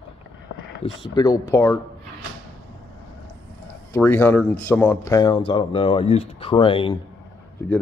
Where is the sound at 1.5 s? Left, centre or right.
Centre.